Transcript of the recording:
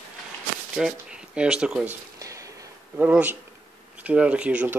Ok? É esta coisa. Agora vamos retirar aqui a junta.